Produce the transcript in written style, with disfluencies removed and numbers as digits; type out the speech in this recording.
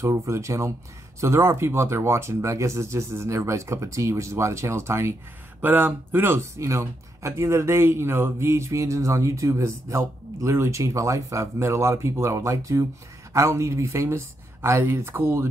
Total for the channel. So there are people out there watching, but I guess this just isn't everybody's cup of tea, which is why the channel is tiny. But who knows? You know, at the end of the day, you know, VHB Engines on YouTube has helped literally change my life. I've met a lot of people that I would like to. I don't need to be famous. It's cool to